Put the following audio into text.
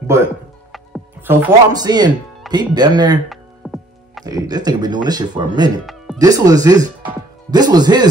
But so far I'm seeing Peep damn near, hey, this nigga been doing this shit for a minute. This was his.